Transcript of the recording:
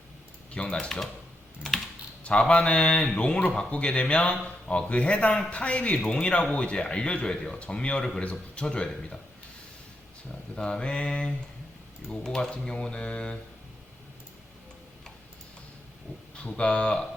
기억나시죠? 자바는 long으로 바꾸게 되면 그 해당 타입이 long이라고 이제 알려줘야 돼요. 접미어를 그래서 붙여줘야 됩니다. 자, 그 다음에 요거 같은 경우는 off가.